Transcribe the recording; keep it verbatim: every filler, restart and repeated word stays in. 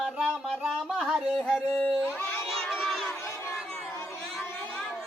Rama Rama Hare Hare.